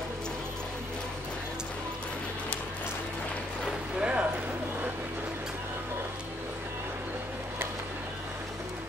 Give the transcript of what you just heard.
Yeah.